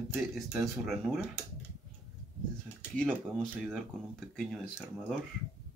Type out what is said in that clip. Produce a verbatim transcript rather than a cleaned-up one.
Está en su ranura. Entonces aquí lo podemos ayudar con un pequeño desarmador.